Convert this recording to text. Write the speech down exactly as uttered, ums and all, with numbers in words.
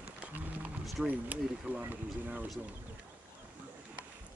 Stream, eighty kilometers in Arizona.